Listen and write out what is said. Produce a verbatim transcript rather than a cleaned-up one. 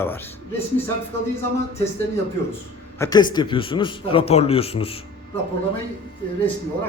Var. Resmi sertifikalıyız ama testlerini yapıyoruz. Ha, test yapıyorsunuz, Tabii. raporluyorsunuz. Raporlamayı e, resmi olarak.